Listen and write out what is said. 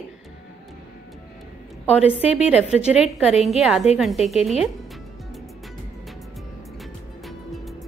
और इसे भी रेफ्रिजरेट करेंगे आधे घंटे के लिए।